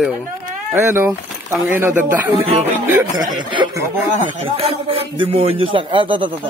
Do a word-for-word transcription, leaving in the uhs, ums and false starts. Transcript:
Ayan oh. Ang ino, dadami oh. Demonyo sa... Ah, to, to, to, to.